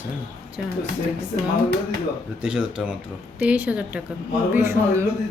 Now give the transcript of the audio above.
4 থেকে কম। 23,000 টাকা মাত্র। 23,000 টাকা, খুবই সুন্দর।